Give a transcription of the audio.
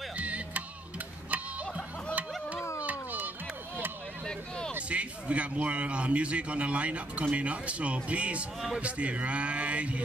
Safe. We got more music on the lineup coming up, so please stay right here.